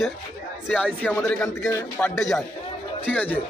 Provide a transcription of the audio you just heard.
সেই আইসি আমাদের এখান থেকে পার ডে যায়, ঠিক আছে।